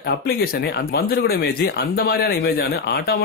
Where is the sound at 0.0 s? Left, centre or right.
Left.